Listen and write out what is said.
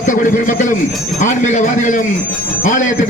கோடி பெருமக்களும் ஆன்மீகவாதிகளும் ஆலயத்துக்கு.